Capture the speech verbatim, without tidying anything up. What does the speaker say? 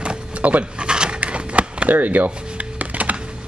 Open. There you go.